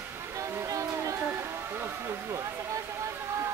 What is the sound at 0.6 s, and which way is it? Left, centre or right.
Music, right.